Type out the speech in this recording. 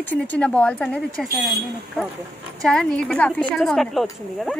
చిన్న చిన్న బాల్స్ అనేది ఇచ్చేసారండి నెక్. చాలా నీట్ గా అఫీషియల్ గా ఉంది. వచ్చింది కదా.